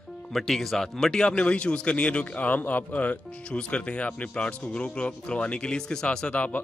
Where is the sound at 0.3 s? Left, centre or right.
Centre.